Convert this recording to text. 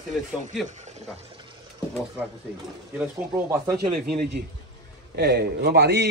Seleção aqui, ó. Vou mostrar pra vocês. E nós comprou bastante alevina de lambari,